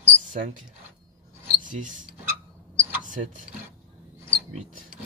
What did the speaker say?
5, 6, 7, 8.